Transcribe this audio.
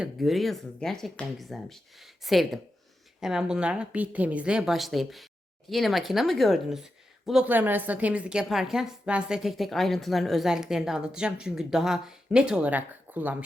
Görüyorsunuz, gerçekten güzelmiş. Sevdim. Hemen bunlarla bir temizliğe başlayayım. Yeni makinamı gördünüz. Vloglarım arasında temizlik yaparken ben size tek tek ayrıntılarını, özelliklerini de anlatacağım. Çünkü daha net olarak kullanmış.